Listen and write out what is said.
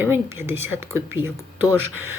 Гривень 50 копійок. Тож